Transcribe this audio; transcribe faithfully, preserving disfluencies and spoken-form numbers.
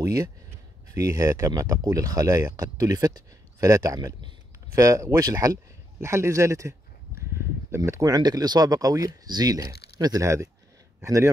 قوية فيها كما تقول الخلايا قد تلفت فلا تعمل. فويش الحل؟ الحل إزالتها. لما تكون عندك الإصابة قوية زيلها، مثل هذه. إحنا اليوم.